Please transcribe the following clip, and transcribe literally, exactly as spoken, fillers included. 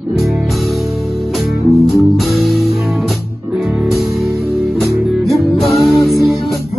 You might see.